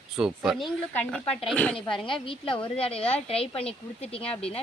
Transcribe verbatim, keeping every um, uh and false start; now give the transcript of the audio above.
Super. நீங்களும் கண்டிப்பாக try பண்ணி பாருங்க. வீட்டில் ஒரு தடவை ட்ரை பண்ணி கொடுத்துட்டீங்க அப்படின்னா.